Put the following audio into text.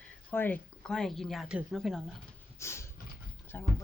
ค่อยค่อยกินยาถึกเนาะพี่น้องเนาะ สั่ง